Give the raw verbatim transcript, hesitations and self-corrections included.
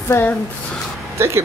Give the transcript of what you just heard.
Fans. Take it.